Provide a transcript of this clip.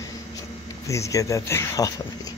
Please get that thing off of me.